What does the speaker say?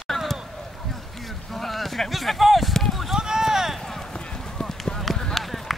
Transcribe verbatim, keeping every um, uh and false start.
Już wychodź!